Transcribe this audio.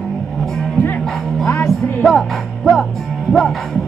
Astrid. Pa, pa, pa.